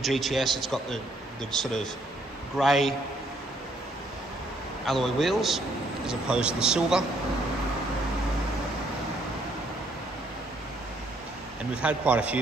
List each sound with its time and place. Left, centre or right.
0.0 s a man's voice: centre
4.8 s a man's voice: centre
11.7 s a man's voice: centre